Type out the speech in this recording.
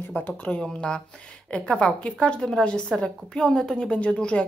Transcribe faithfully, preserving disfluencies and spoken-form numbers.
Chyba to kroją na kawałki. W każdym razie serek kupiony, to nie będzie dużo, jak